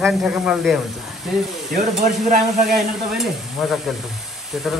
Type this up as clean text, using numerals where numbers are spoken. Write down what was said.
ठ्याक्क मलाई दिए हुन्छ। त्यो एउटा वर्षीको राम्रो सघाइ होइन तपाईँले? म त खेल्छु त्यत्रो।